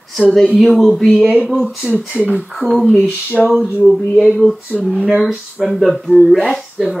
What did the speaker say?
So that you will be able to tinku mishod, you will be able to nurse from the breast of